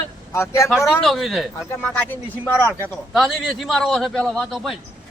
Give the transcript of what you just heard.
હલકે એમ કરો. ખર્ચી જ નાખવી છે. હલકે માં કાચીને દીસી મારો હલકે તો. તાની વેચી મારવો છે પેલો વાતો ભાઈ.